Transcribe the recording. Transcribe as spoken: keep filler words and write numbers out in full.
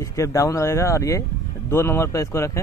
Step down रहेगा और ये दो नंबर पर इसको रखें।